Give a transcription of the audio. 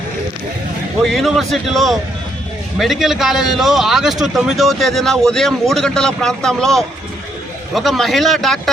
ఓ యూనివర్సిటీలో మెడికల్ కాలేజీలో ఆగస్టు 9వ తేదీన ఉదయం 3 గంటల ప్రాంతంలో ఒక మహిళా డాక్టర్.